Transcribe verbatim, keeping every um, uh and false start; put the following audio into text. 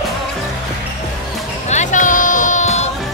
마셔.